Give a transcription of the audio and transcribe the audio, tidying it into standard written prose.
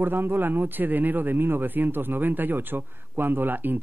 Recordando la noche de enero de 1998, cuando la